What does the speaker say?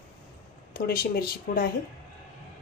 थोडीशी मिरची पूड आहे.